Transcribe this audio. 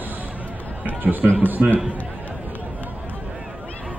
Just at the snap.